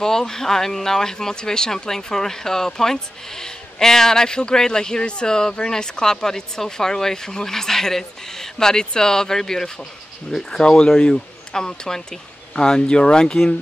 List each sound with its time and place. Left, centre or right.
0.3 s speech: centre